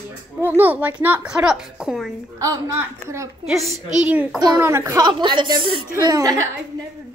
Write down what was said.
Well, no, like not cut up corn. Oh, not cut up corn. Just eating corn on a cob with a spoon. I've never.